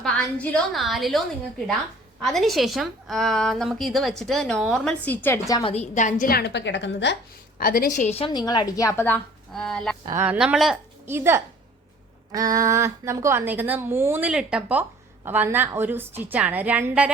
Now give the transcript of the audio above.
അപ്പോൾ 5ലോ 4ലോ നിങ്ങൾക്ക് ഇടാം. അതിനുശേഷം നമുക്ക് ഇത് വെച്ചിട്ട് നോർമൽ സ്റ്റിച്ച് അടിച്ചാൽ മതി. ഇത് 5ലാണ് ഇപ്പോൾ കിടക്കുന്നത്. അതിനുശേഷം നിങ്ങൾ അടിക്കുക. അപ്പോൾ ദാ നമ്മൾ ഇത് നമുക്ക് വന്നേക്കുന്നത് 3ലിട്ടപ്പോൾ വന്ന ഒരു സ്റ്റിച്ചാണ്. 2.5.